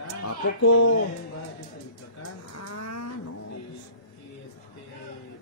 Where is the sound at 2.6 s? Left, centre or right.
Left.